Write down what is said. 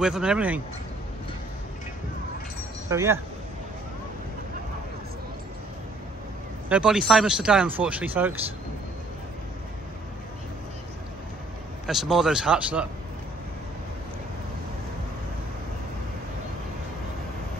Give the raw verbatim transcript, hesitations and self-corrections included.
With them and everything. So yeah. Nobody famous today, unfortunately, folks. There's some more of those huts, look.